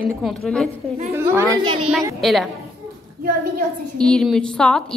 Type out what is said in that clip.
İndi kontrol et. Elə. Yo, video çəkirəm. 23 saat.